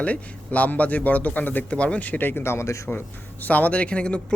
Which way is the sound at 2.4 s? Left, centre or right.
Left.